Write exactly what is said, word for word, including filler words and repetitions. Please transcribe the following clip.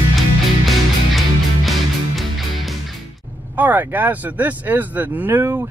Alright guys, so this is the new